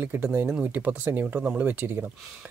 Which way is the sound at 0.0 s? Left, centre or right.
Right.